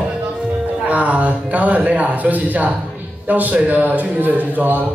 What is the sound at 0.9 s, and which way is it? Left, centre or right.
A man's voice, right.